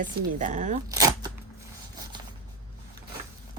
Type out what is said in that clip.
같습니다.